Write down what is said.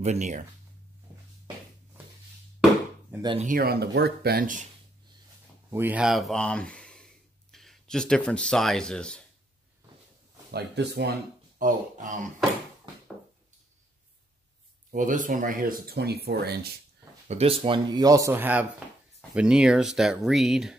Veneer. And then here on the workbench, we have just different sizes. Like this one, well, this one right here is a 24 inch. But this one, you also have veneers that read.